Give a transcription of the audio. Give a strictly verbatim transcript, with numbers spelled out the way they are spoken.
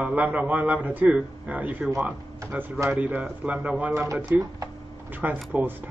Lambda one, lambda two, uh, if you want. Let's write it as lambda one, lambda two transpose.